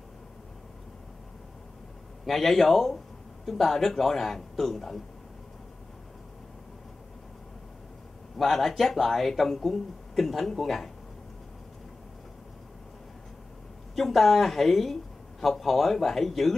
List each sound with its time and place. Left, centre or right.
2.2 s a man's voice: centre
8.4 s speech: centre
13.9 s speech: centre